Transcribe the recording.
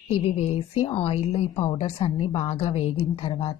ఇవి వేసి ఆయిల్లో ఈ పౌడర్స్ అన్నీ బాగా వేగిన తర్వాత.